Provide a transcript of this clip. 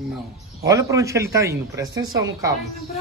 Não. Olha pra onde que ele tá indo, presta atenção no cabo.